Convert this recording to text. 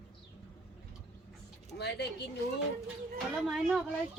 ไม่ได้กินอยู่ ผลไม้นอกอะไร